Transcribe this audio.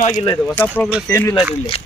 ಆಗಿಲ್ಲ, ಇದು ಹೊಸ ಪ್ರೋಗ್ರೆಸ್ ಏನೂ ಇಲ್ಲ ಇದರಲ್ಲಿ.